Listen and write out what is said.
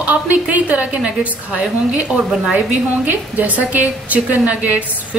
आपने कई तरह के नगेट्स खाए होंगे और बनाए भी होंगे, जैसा कि चिकन नगेट्स,